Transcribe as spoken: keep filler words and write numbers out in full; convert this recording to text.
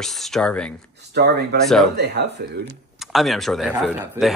Starving. Starving, but I so, know they have food. I mean, I'm sure they, they have, have food. Have food. They